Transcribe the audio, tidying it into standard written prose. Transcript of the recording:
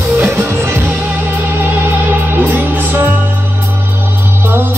Everything.